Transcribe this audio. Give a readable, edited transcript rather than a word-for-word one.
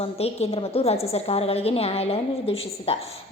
ಕೇಂದ್ರ ಮತ್ತು ರಾಜ್ಯ ಸರ್ಕಾರಗಳಿಗೆ ನ್ಯಾಯಾಲಯ ನಿರ್ದೇಶಿಸಿದೆ.